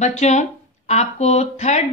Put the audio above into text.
बच्चों, आपको थर्ड